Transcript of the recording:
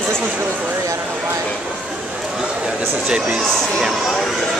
This one's really blurry. I don't know why. Yeah, this is JP's camera.